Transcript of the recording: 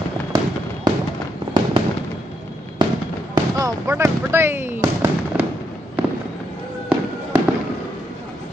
ആ ഇവിടെ ഇവിടെ.